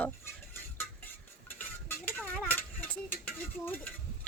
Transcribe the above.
ഭയങ്കര പാടാ, പക്ഷേ ഈ കൂടി.